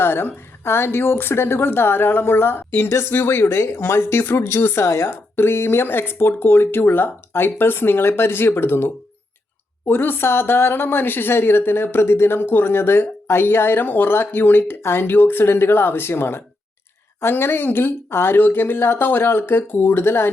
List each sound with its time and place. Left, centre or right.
0.0 s speech: left